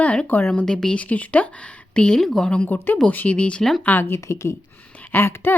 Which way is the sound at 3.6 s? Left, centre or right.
Centre.